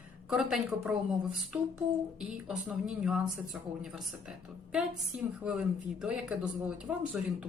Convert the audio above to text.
Коротенько про умови вступу і основні нюанси цього університету. 5-7 хвилин відео, яке дозволить вам зорієнтуватися.